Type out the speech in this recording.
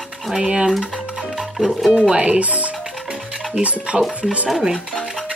I will always use the pulp from the celery.